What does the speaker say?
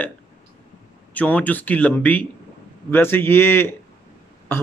चोंच उसकी लंबी। वैसे ये।